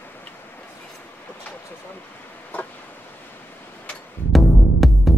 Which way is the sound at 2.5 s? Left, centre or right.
Left.